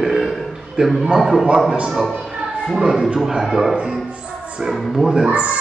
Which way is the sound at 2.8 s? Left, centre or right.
Centre.